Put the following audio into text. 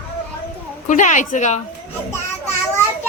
कुठे आईचं गाव?